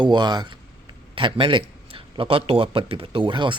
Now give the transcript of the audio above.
ตัว แท็กแม่เหล็ก แล้วก็ตัวเปิดปิดประตูถ้าเรา